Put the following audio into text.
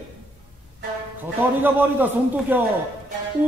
語りがばりだそんときゃ。